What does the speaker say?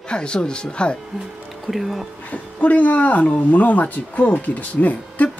はい、そうです。はい。これはこれが室町後期ですね。鉄